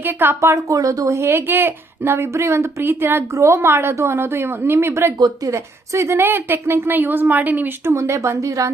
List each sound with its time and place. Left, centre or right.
0.0 s a woman's voice: right
0.4 s a woman's voice: right
3.3 s a woman's voice: right
6.2 s a woman's voice: right
7.9 s a woman's voice: right